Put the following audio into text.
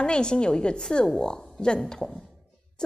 内心有一个自我认同。